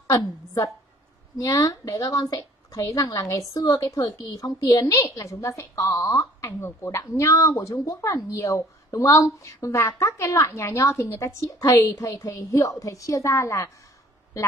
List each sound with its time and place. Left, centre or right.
0.0 s a woman's voice: left